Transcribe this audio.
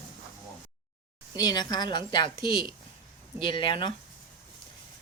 นี่นะคะ หลังจากที่ เย็นแล้วเนาะ